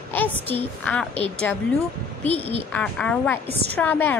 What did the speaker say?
S-T-R-A-W-B-E-R-R-Y, strawberry.